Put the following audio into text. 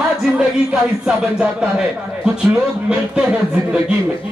जिंदगी का हिस्सा बन जाता है। कुछ लोग मिलते हैं जिंदगी में।